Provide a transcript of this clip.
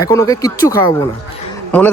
এখন ওকে কিচ্ছু খাওয়াবো না। মনে।